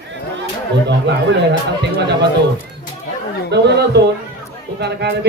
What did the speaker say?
หลุดออกหลังไปเลยครับตั้งติ้งมาจากประตู1-0 ผู้การคาเด